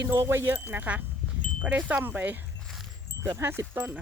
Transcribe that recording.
Oak ไว้เยอะนะคะ ก็ได้ซ่อมไป เกือบ50ต้นนะ